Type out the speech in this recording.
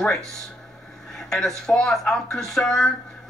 Race. And as far as I'm concerned,